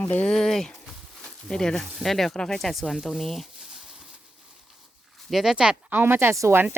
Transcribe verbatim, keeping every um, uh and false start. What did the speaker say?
เลย แล้วเดี๋ยวแล้วเดี๋ยวเราค่อยจัดสวนตรงนี้ เดี๋ยวจะจัดเอามาจัดสวน